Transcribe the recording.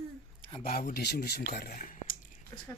बाबू ढिसुम ढिसुम कर रहा है।